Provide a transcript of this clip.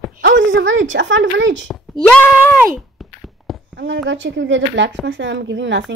Oh, there's a village. I found a village. Yay! I'm gonna go check if there's a blacksmith and I'm giving nothing.